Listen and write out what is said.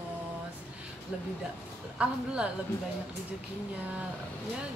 Alhamdulillah lebih banyak rezekinya ya.